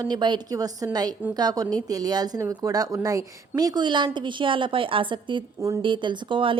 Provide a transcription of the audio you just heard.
కొన్ని బయటికి వస్తున్నాయి, ఇంకా కొన్ని తెలియాల్సినవి కూడా ఉన్నాయి. మీకు ఇలాంటి విషయాలపై ఆసక్తి ఉండి తెలుసుకోవాలి.